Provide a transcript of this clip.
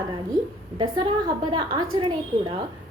ಹಾಗಾಗಿ ದಸರಾ ಹಬ್ಬದ ಆಚರಣೆ ಕೂಡ.